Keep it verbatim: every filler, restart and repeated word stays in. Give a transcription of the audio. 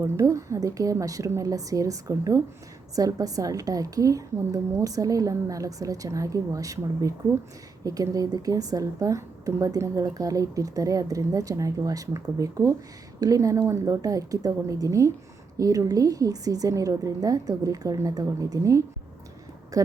ಅದಕ್ಕೆ ಮಶ್ರೂಮ್ ಎಲ್ಲ ಸೇರಿಸ್ಕೊಂಡು ಸ್ವಲ್ಪ ಸಾಲ್ಟ್ ಹಾಕಿ ಒಂದು ಮೂರು ಸಲ ಇಲ್ಲ ನಾಲ್ಕು ಸಲ ಚೆನ್ನಾಗಿ ವಾಶ್ ಮಾಡಬೇಕು. ಏಕೆಂದರೆ ಇದಕ್ಕೆ ಸ್ವಲ್ಪ ತುಂಬ ದಿನಗಳ ಕಾಲ ಇಟ್ಟಿರ್ತಾರೆ, ಅದರಿಂದ ಚೆನ್ನಾಗಿ ವಾಶ್ ಮಾಡ್ಕೋಬೇಕು. ಇಲ್ಲಿ ನಾನು ಒಂದು ಲೋಟ ಅಕ್ಕಿ ತೊಗೊಂಡಿದ್ದೀನಿ. ಈರುಳ್ಳಿ ಈಗ ಸೀಸನ್ ಇರೋದ್ರಿಂದ ತೊಗರಿ ಕಾಳನ್ನ ತೊಗೊಂಡಿದ್ದೀನಿ.